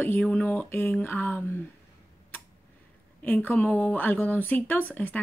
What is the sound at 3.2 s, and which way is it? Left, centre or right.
Speech, left.